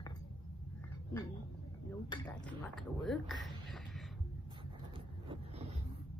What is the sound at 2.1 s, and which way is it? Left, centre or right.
Speech, centre.